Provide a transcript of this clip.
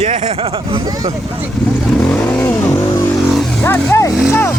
Yeah. Yan, hey, go!